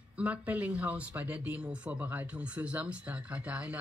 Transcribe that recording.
Marc Bellinghaus bei der Demo-Vorbereitung für Samstag hat er eine